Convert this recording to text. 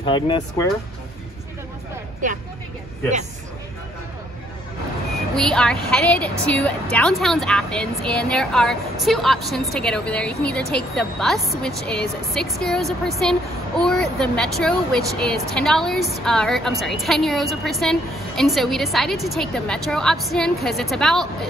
Syntagma Square? Yeah. Yes. We are headed to downtown Athens, and there are two options to get over there. You can either take the bus, which is €6 a person, or the metro, which is $10, or I'm sorry, 10 euros a person. And so we decided to take the metro option because it's about